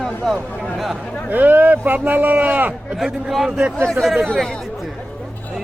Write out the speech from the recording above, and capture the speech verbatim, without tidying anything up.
এ পাবনা লারা দুই দিন করে দেখতে দেখতে।